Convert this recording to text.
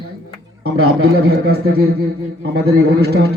আমরা আব্দুল্লাহ ভাইয়ের কাছ থেকে আমাদের এই অনুষ্ঠান।